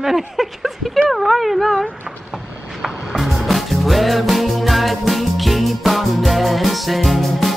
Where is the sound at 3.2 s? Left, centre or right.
Centre.